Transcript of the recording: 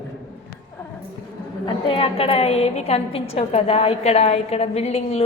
అంటే అక్కడ ఏవి కనిపించవు కదా, ఇక్కడ బిల్డింగ్లు.